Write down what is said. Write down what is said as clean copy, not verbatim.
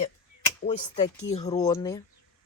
Ось такі грони.